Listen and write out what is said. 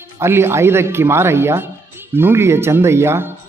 ಅಲ್ಲಿ ಆಯ್ದಕ್ಕಿ ಮಾರಯ್ಯ, ನೂಲಿಯ ಚಂದಯ್ಯ.